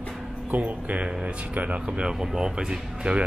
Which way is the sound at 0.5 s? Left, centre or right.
Right.